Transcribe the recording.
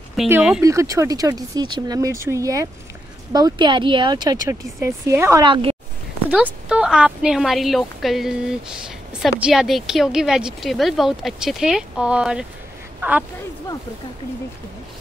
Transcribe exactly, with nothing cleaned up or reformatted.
तो बिल्कुल छोटी छोटी सी शिमला मिर्च हुई है, बहुत प्यारी है और छोटी छोटी सी ऐसी है। और आगे तो दोस्तों आपने हमारी लोकल सब्जियां देखी होगी, वेजिटेबल बहुत अच्छे थे। और आप वहाँ पर काकड़ी देखते हैं।